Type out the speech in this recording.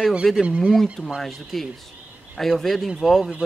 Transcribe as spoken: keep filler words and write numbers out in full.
Ayurveda é muito mais do que isso. A Ayurveda envolve